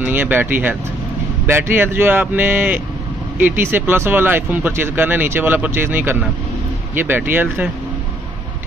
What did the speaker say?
है battery health. Battery health जो है आपने 80 से प्लस वाला आईफोन परचेज़ करना है, नीचे वाला परचेज़ नहीं करना। ये बैटरी हेल्थ है।